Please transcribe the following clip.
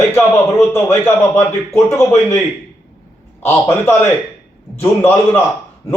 వైకాపా ప్రభుత్వం, వైకాపా పార్టీ కొట్టుకుపోయింది. ఆ ఫలితాలే జూన్ 4న.